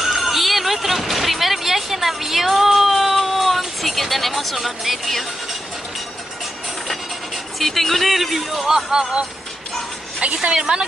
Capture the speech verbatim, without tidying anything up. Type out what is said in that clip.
Y en nuestro primer viaje en avión, sí que tenemos unos nervios. Sí, tengo nervios. Aquí está mi hermano.